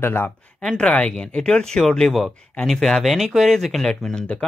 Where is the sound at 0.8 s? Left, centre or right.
Left.